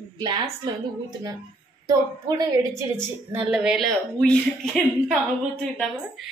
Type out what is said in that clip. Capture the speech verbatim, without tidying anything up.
கிளாஸில் வந்து ஊற்றுனேன், தொப்புன்னு வெடிச்சிடுச்சு. நல்ல வேளை உயிருக்கு எந்த ஆபத்தும் இல்லாமல்.